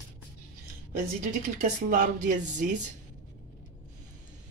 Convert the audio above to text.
ونزيدو ديك الكاس اللارب ديال الزيت.